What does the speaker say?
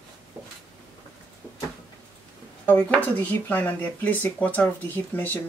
Now we go to the hip line and then place a quarter of the hip measurement.